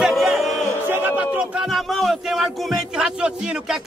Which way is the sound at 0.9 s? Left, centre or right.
Right.